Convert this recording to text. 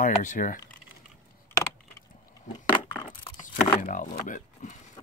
Wires here. Straighten it out a little bit.